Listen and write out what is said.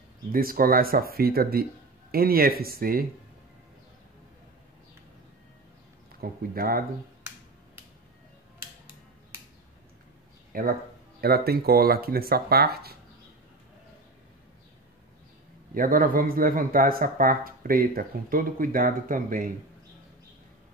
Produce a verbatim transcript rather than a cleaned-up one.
Descolar essa fita de N F C com cuidado. Ela, ela tem cola aqui nessa parte. E agora vamos levantar essa parte preta com todo cuidado também.